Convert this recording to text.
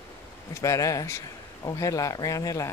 It's badass. Old headlight, round headlight.